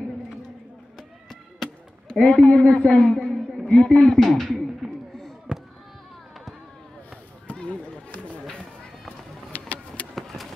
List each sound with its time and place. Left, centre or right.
0.9 s chop: centre
2.2 s a man's voice: left
4.2 s speech: centre
5.5 s a sound: centre
7.6 s run: left
9.5 s vehicle: left
10.1 s a sound: centre